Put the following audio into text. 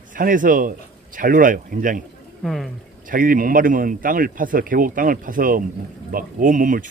산에서 잘 놀아요, 굉장히. 자기들이 목마르면 땅을 파서, 계곡 땅을 파서 막 온 몸을.